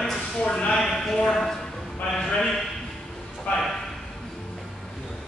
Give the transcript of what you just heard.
Score 9-4. Fighters ready? Fight.